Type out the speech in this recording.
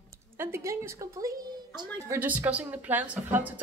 And the gang is complete. Oh my. We're discussing the plans of how to